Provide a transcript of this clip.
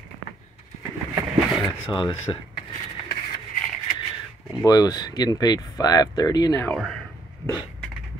I saw this. One boy was getting paid $5.30 an hour.